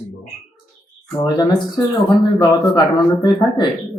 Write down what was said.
বাবা জানাচ্ছে যে ওখান থেকে, বাবা তো কাঠমান্ডুতেই থাকে।